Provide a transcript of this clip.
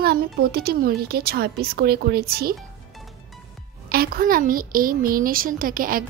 আমি প্রতিটি মুরগিকে 6 পিস করে করেছি। এখন আমি এই মেরিনেশনটাকে 1